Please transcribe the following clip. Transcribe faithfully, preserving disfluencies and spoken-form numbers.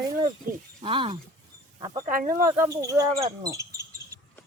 നിർത്തി. ആ. അപ്പൊ കണ്ണു നോക്കാൻ പോവുക പറഞ്ഞു.